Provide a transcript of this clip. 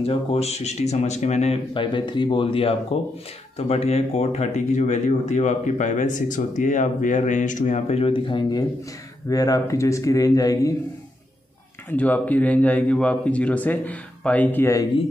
कोस 60 समझ के मैंने पाई बाई 3 बोल दिया आपको, तो बट ये कोट 30 की जो वैल्यू होती है वो आपकी पाई बाई 6 होती है। आप where range to यहाँ पे जो दिखाएंगे, वेयर आपकी जो इसकी रेंज आएगी, जो आपकी रेंज आएगी वो आपकी 0 से पाई की आएगी।